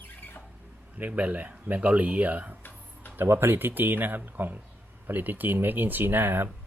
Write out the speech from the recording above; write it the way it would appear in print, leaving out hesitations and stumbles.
เรียกแบรนด์อะไรแบรนด์เกาหลีเหรอ แต่ว่าผลิตที่จีนนะครับ ของผลิตที่จีน Make in China ครับ